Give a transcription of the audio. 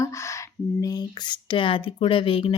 Next అది కూడా వేగిన.